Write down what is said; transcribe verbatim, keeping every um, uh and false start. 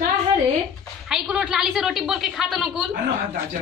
का है रे? हाई कुल लाली से रोटी बोल के खाता न कुल। अरे।